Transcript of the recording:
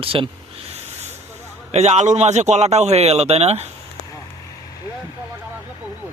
করছেন। এই যে আলুর মাঝে কলাটাও হয়ে গেল, তাই না?